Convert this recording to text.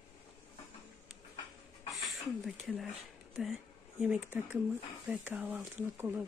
Şuradakiler de yemek takımı ve kahvaltılık olabilir.